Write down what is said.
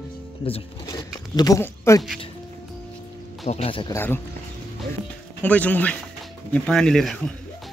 ल जाउँ, ल बोकौँ। पक्रा छ केटाहरू। भाइ जाउँ भाइ, यहाँ पानी लिएर आएको।